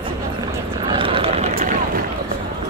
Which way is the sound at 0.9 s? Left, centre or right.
Right.